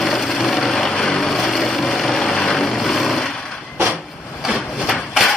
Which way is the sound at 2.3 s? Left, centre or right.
Centre.